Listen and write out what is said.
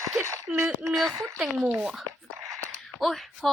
เนื้อโคตรแตงโมอะ โอ้ยพอ